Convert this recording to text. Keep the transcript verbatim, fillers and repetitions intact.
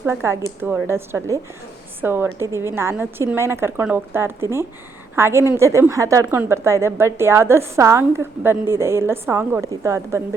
Clock ಆಗಿತ್ತು ಹೊರಡೋಷ್ಟರಲ್ಲಿ. So ಹೊರಟಿದ್ದೀವಿ. ನಾನು ಚಿನ್ಮಯನ ಕರ್ಕೊಂಡು ಹೋಗ್ತಾ ಇರ್ತೀನಿ, ಹಾಗೆ ನಿಮ್ಮ ಜೊತೆ ಮಾತಾಡ್ಕೊಂಡು ಬರ್ತಾ ಇದೆ. ಬಟ್ ಯಾವುದೋ ಸಾಂಗ್ ಬಂದಿದೆ, ಎಲ್ಲ ಸಾಂಗ್ ಓಡ್ತಿತ್ತು, ಅದು ಬಂದ್ಬಿಟ್ಟು.